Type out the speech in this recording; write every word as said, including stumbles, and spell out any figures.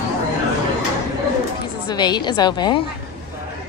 Pieces of Eight is open.